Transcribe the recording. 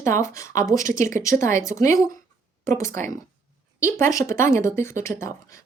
Читав або ще тільки читає цю книгу, пропускаємо. І перше питання до тих, хто читав.